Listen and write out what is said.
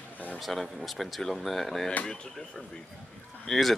So I don't think we'll spend too long there. And then maybe it's a different beach. It is a